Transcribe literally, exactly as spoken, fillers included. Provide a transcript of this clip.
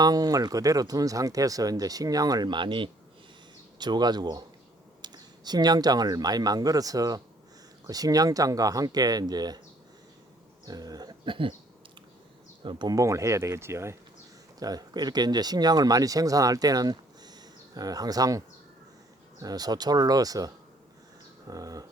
을 그대로 둔 상태에서 이제 식량을 많이 줘가지고 식량장을 많이 만들어서 그 식량장과 함께 이제 어, 분봉을 해야 되겠지요. 자, 이렇게 이제 식량을 많이 생산할 때는 어, 항상 어, 소초를 넣어서 어,